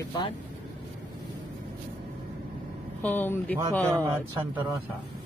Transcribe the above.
Depot. Home Depot. Walter Mart Santa Rosa.